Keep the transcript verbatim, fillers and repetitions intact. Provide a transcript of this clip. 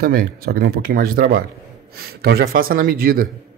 Também, só que deu um pouquinho mais de trabalho. Então já faça na medida.